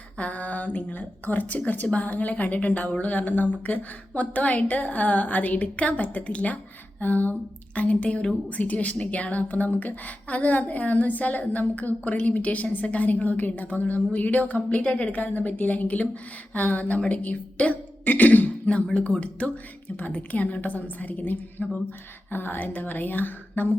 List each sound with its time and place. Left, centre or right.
0.2 s a woman's voice: left
18.0 s throat clearing: left
18.9 s a woman's voice: left
22.3 s a woman's voice: left